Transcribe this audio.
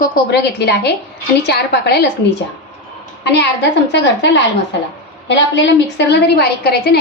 खोबरं घेतलेलं आहे आणि 4 पाकळ्या लसणीच्या आणि अर्धा चमचा घरचा लाल मसाला. याला आपल्याला मिक्सरला जरी बारीक करायचं नाही.